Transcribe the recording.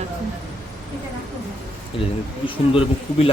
এই দেখেন, খুবই সুন্দর এবং খুবই।